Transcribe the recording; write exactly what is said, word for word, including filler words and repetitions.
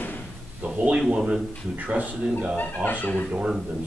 The holy woman who trusted in God also adorned themselves.